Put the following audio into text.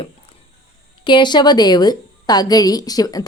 Kesavadev Thakazhi.